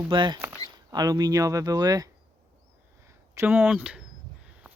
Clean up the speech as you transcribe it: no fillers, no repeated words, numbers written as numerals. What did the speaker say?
Aluminiowe były. Czymont.